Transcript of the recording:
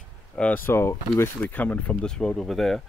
So we basically come in from this road over there.